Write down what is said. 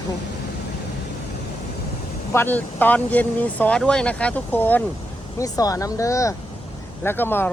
วันตอนเย็นมีซอด้วยนะคะ ทุกคนมีสอน้ำเด้อ แล้วก็มา